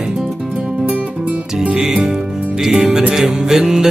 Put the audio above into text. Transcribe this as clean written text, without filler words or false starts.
Die mit dem Winde.